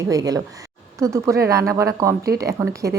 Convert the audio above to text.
হয়ে গেল। তো দুপুরে রান্না বাড়া কমপ্লিট, এখন খেতে।